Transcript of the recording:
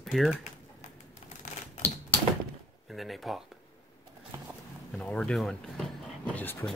Here, and then they pop. And all we're doing is just putting